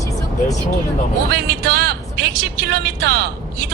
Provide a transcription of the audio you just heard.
내일 추워진다며. 500m 앞 110km.